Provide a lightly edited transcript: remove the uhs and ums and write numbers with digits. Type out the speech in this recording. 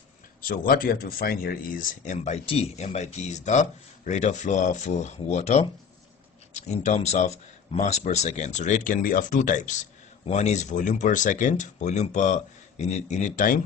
So what we have to find here is M by T. M by T is the rate of flow of water in terms of mass per second. So rate can be of two types. One is volume per second, volume per unit time.